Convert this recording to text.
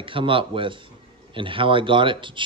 Come up with and how I got it to